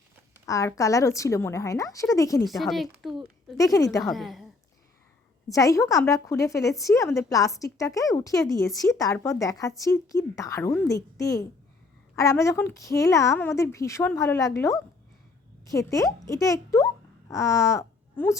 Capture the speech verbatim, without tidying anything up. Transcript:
আর কালারও ছিল মনে হয় না, সেটা দেখে নিতে সেটা হবে, একটু দেখে নিতে হবে। হ্যাঁ, হ্যাঁ। যাই হোক, আমরা খুলে ফেলেছি, আমাদের প্লাস্টিকটাকে উঠিয়ে দিয়েছি, তারপর দেখাচ্ছি কি দারুণ দেখতে। আর আমরা যখন খেলাম আমাদের ভীষণ ভালো লাগলো খেতে। এটা একটু মুচ।